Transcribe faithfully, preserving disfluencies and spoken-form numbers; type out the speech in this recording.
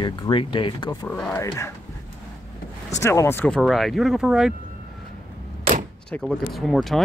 A great day to go for a ride. Stella wants to go for a ride. You wanna go for a ride? Let's take a look at this one more time.